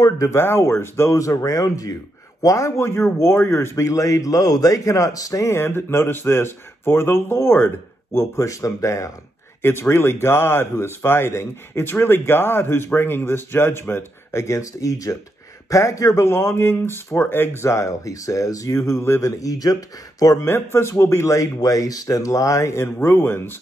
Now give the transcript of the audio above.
Devours those around you. Why will your warriors be laid low? They cannot stand, notice this, for the Lord will push them down. It's really God who is fighting. It's really God who's bringing this judgment against Egypt. Pack your belongings for exile, he says, you who live in Egypt, for Memphis will be laid waste and lie in ruins.